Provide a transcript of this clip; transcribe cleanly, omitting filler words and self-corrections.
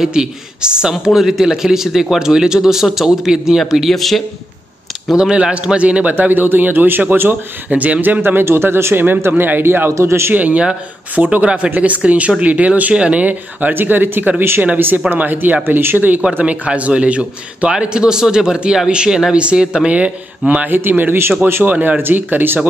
માહિતી સંપૂર્ણ રીતે લખેલી છે, તો એકવાર જોઈ લેજો દોસ્તો. 14 પેજની આ પીડીએફ છે. હું તમને લાસ્ટમાં જઈને બતાવી દઉં તો અહીંયા જોઈ શકો છો, જેમ જેમ તમે જોતા જશો એમ એમ તમને આઈડિયા આવતો જશે. અહીંયા ફોટોગ્રાફ એટલે કે સ્ક્રીનશોટ લીધેલો છે અને અરજી કઈ રીતથી કરવી છે એના વિશે પણ માહિતી આપેલી છે, તો એકવાર તમે ખાસ જોઈ લેજો. તો આ રીતથી દોસ્તો, જે ભરતી આવી છે એના વિશે તમે માહિતી મેળવી શકો છો અને અરજી કરી શકો.